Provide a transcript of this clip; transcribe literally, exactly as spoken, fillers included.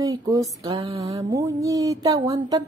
Kusqa muñitawan.